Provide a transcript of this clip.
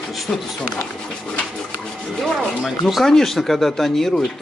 Что ты, солнышко, такое? Здорово. Ну, конечно, когда тонируют.